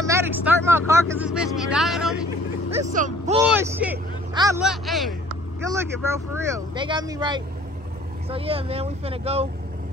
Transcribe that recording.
Automatic start my car because this bitch be dying on me. This some bullshit. I love, hey, good looking, bro, for real. They got me right. So yeah, man, we finna go.